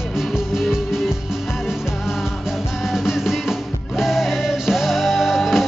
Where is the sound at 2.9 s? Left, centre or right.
Centre.